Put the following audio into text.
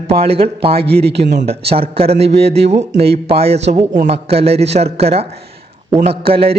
പാളികൾ പാകിയിരിക്കുന്നുണ്ട്. ശർക്കര നിവേദ്യവും നെയ്പ്പായസവും ഉണക്കലരി ശർക്കര, ഉണക്കലരി.